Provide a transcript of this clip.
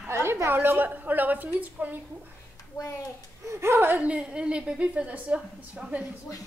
Allez, ben on l'aura fini du premier coup. Ouais. Les bébés faisaient ça. Ils se fermaient les yeux.